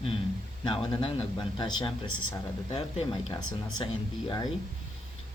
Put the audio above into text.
Nauna nang nagbanta syempre si Sara Duterte, may kaso na sa NBI.